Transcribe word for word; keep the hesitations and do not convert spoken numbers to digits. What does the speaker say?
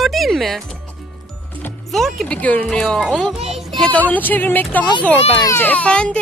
Değil mi? Zor gibi görünüyor. Onun pedalını çevirmek daha zor bence. Efendim?